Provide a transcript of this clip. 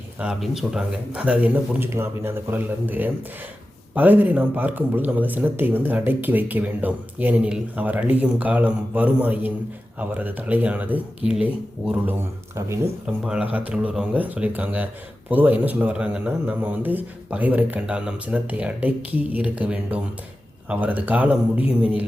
அப்படின்னு சொல்கிறாங்க. அதாவது என்ன புரிஞ்சுக்கலாம் அப்படின்னா, அந்த குறள்லேருந்து பகைவரை நாம் பார்க்கும் பொழுது நமது சினத்தை வந்து அடக்கி வைக்க வேண்டும். ஏனெனில் அவர் அழியும் காலம் வருமாயின் அவரது தலையானது கீழே உருளும் அப்படின்னு ரொம்ப அழகாக திருவள்ளுவர் அவங்க சொல்லியிருக்காங்க. பொதுவாக என்ன சொல்ல வர்றாங்கன்னா, நம்ம வந்து பகைவரை கண்டால் நம் சினத்தை அடக்கி இருக்க வேண்டும். அவரது காலம் முடியுமெனில்.